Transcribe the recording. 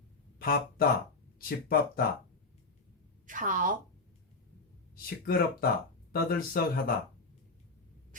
밟다, 짓밟다. 吵。 시끄럽다, 떠들썩하다.